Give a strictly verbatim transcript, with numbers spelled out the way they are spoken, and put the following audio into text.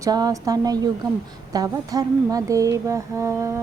చాస్తనయుగం తవ ధర్మదేవః.